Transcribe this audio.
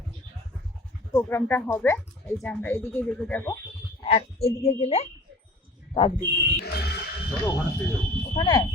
প্রোগ্রামটা হবে। এই যে আমরা এদিকে বেঁকে যাব, আর এদিকে গেলে কাকদ্বীপ। ওখানে।